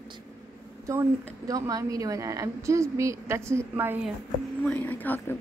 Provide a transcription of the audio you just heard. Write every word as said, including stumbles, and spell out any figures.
Don't, don't mind me doing that. I'm just be, that's my, uh, way I talk to.